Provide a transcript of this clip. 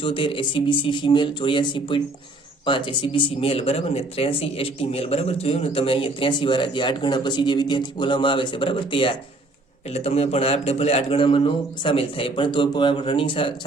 75 SEBC female, 84.5 SEBC મેલ, બરાબર ને 83 ST મેલ, બરાબર. જોયું ને તમે અહીંયા 83 વાળા જે 8 ગણા પછી જે વિદ્યાર્થી બોલાવવામાં આવે છે, બરાબર, તે આ. એટલે તમે પણ આપણે ભલે 8 ગણામાં ન સામેલ થાય, પણ તો પણ રનિંગ.